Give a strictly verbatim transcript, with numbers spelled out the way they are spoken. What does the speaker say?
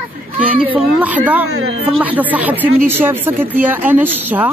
يعني في اللحظة في اللحظة صاحبتي ملي شافتها قالت لي أنا شفتها.